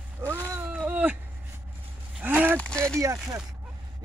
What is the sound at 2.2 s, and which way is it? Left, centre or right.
Speech, right.